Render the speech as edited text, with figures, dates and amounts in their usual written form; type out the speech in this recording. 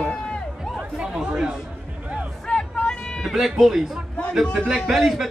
Allemaal voor jou. De Black Bollies. De Black Bellies met.